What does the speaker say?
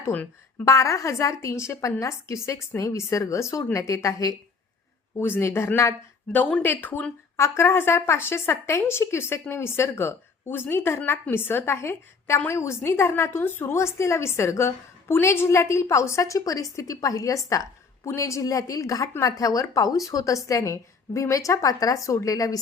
12,350 क्युसेक्सने विसर्ग सोडण्यात येत आहे. उजनी धरणात दौंड येथून 11,587 क्युसेकने विसर्ग उजनी धरणात मिसळत आहे. त्यामुळे उजनी धरणातून सुरू असलेला विसर्ग पुणे जिल्ह्यातील पावसाची परिस्थिती पाहिली असता पुणे जिल्ह्यातील घाटमाथ्यावर पाऊस होत असल्याने भीमेच्या पात्रात सोडलेला.